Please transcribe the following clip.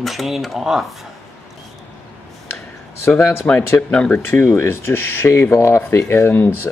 Chain off. So that's my tip number 2, is just shave off the ends